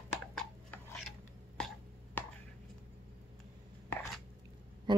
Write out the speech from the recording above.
And